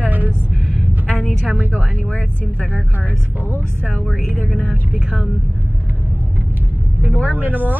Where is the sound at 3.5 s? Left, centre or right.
Left.